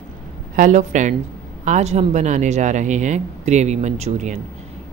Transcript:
Hello friend, आज हम बनाने जा रहे हैं ग्रेवी मंचूरियन।